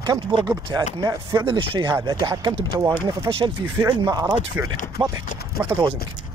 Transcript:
تحكمت برقبته أثناء فعل الشيء هذا، تحكمت بتوازنه ففشل في فعل ما أراد فعله، ما طحت، ما اختل توازنك.